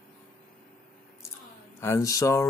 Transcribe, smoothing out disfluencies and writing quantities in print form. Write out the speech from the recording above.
I'm sorry.